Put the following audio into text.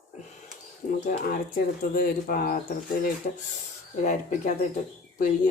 നമുക്ക് അരച്ചെടുത്തത് ഒരു പാത്രത്തിലിട്ട് ഒരു അരിപ്പയ്ക്കകത്തിട്ട് പിഴിഞ്ഞ്.